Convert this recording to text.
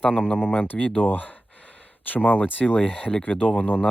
Станом на момент відео чимало цілей ліквідовано на.